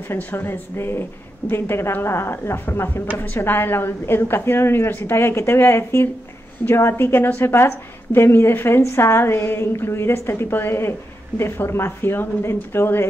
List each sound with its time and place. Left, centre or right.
0.2 s a woman's voice: left